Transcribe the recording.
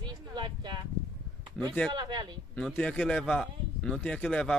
Do lado de cá. Não tinha que levar. Não tinha que levar.